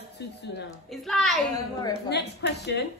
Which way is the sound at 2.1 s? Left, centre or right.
Left.